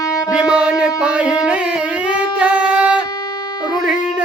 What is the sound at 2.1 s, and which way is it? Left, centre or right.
Singing, right.